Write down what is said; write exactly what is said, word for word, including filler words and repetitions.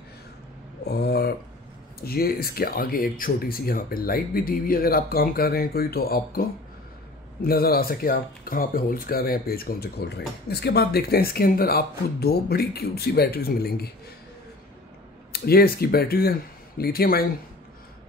और ये इसके आगे एक छोटी सी यहाँ पे लाइट भी दी हुई है, अगर आप काम कर रहे हैं कोई तो आपको नज़र आ सके आप कहाँ पे होल्स कर रहे हैं, पेज कौन से खोल रहे हैं। इसके बाद देखते हैं इसके अंदर आपको दो बड़ी क्यूट सी बैटरीज मिलेंगी। ये इसकी बैटरीज हैं, लिथियम आयन।